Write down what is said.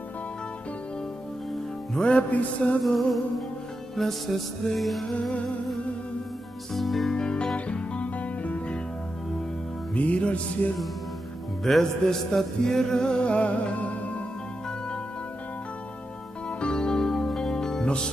No he pisado las estrellas. Miro al cielo desde esta tierra. No.